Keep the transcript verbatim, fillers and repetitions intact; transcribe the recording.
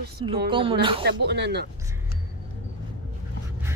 Lukaw mo na. Tabo na na.